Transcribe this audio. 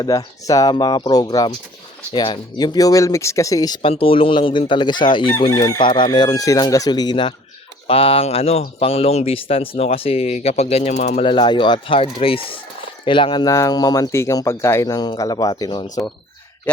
Sa mga program. Yan. Yung fuel mix kasi is pantulong lang din talaga sa ibon yun para meron silang gasolina pang ano, pang long distance, no, kasi kapag ganyan mga malalayo at hard race, kailangan ng mamantikang pagkain ng kalapati noon. So,